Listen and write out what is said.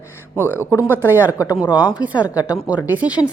குடும்பத்திலையாக இருக்கட்டும், ஒரு ஆஃபீஸாக இருக்கட்டும், ஒரு டிசிஷன்ஸ்.